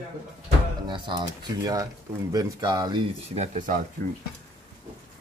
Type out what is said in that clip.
Karena saljunya tumben sekali di sini ada salju.